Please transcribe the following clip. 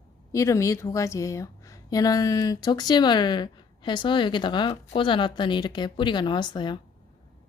이름이 두 가지예요. 얘는 적심을 해서 여기다가 꽂아 놨더니 이렇게 뿌리가 나왔어요.